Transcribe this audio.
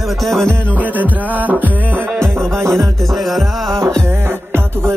Este veneno que te traje, tengo pa' llenarte ese garaje. A tu cuerpo.